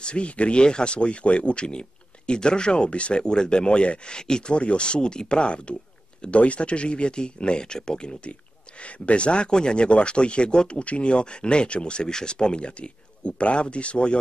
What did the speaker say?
Svih grijeha svojih koje učini, i držao bi sve uredbe moje i tvorio sud i pravdu, doista će živjeti, neće poginuti. Bezakonja njegova što ih je god učinio, neće mu se više spominjati. U pravdi svojoj.